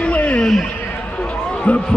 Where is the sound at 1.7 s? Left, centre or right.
Left.